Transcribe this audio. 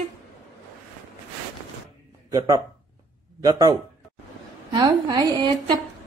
Gatap. Gataw. Hay, hay, etap.